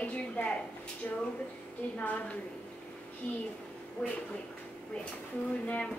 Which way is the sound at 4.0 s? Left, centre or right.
Left.